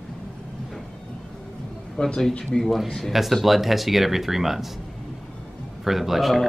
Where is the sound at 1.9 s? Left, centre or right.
Centre.